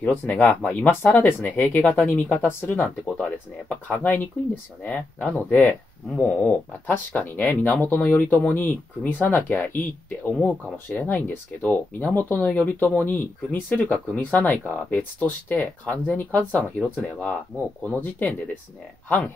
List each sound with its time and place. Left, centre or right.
0.0 s speech: left